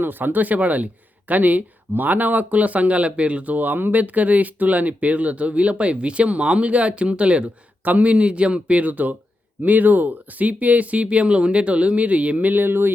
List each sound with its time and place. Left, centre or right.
0.0 s speech: right